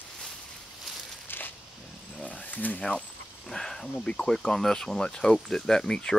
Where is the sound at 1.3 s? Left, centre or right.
Left.